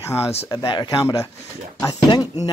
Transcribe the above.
has a better camera. Yeah. I think.